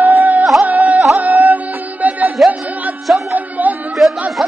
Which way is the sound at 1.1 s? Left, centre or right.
Right.